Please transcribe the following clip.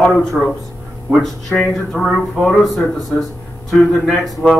Autotrophs, which change it through photosynthesis to the next level.